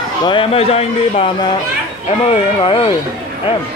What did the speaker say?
Rồi em ơi cho anh đi bàn. Em ơi, em gái ơi, em.